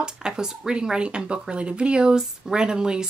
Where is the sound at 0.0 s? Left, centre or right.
Centre.